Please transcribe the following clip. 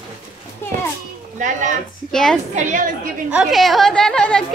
Yeah. Lala. Yes. Kariel is giving. Okay, hold on, hold on.